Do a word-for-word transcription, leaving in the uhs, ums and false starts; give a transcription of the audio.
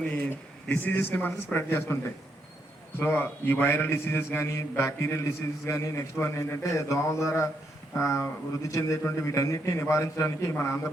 డిసీజెస్ని మనకి స్ప్రెడ్ చేస్తుంటాయి. సో ఈ వైరల్ డిసీజెస్ కానీ, బ్యాక్టీరియల్ డిసీజెస్ కానీ, నెక్స్ట్ వన్ ఏంటంటే దోమల ద్వారా ఆ, వృద్ధి చెందేటువంటి వీటన్నిటిని నివారించడానికి మన ఆంధ్ర.